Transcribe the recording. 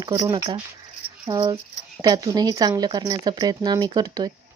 करू नका. त्यातूनही चांगलं करण्याचा प्रयत्न आम्ही करतोय.